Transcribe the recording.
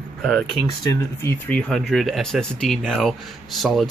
Kingston V300 SSDNow solid